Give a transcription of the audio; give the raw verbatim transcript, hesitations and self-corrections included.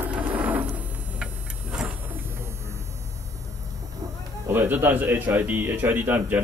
OK，这当然是 H I D，H I D 当然比较。